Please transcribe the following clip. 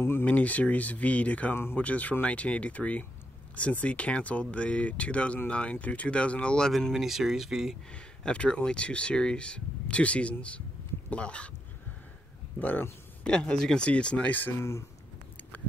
Miniseries V to come, which is from 1983, since they canceled the 2009 through 2011 miniseries V after only two seasons. Blah. But yeah, as you can see, it's nice and